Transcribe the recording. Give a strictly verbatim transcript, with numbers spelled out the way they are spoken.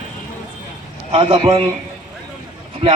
आज आपण आपल्या.